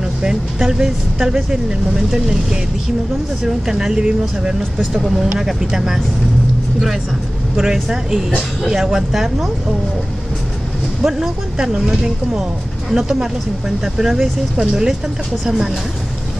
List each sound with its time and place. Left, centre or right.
0.2 s speech: centre
4.9 s speech: centre
7.5 s speech: centre
11.1 s speech: centre